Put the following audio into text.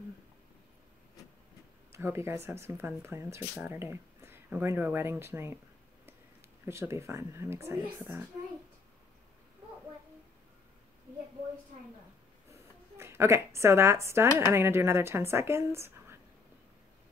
I hope you guys have some fun plans for Saturday. I'm going to a wedding tonight, which will be fun. I'm excited for that. Tonight. What wedding? You get boys' time though. Okay, so that's done, and I'm going to do another 10 seconds.